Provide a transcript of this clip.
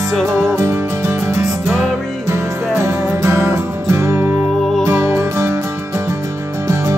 Sold. The story is that I'm told.